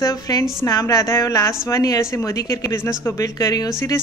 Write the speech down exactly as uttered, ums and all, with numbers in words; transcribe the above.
Friends, नाम राधा है और last one year से मोदी केयर के बिजनेस को बिल्ड कर रही हूँ। सीरियस।